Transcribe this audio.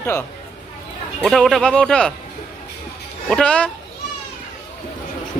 ওঠো ওঠো ওঠো বাবা, ওঠো ওঠো।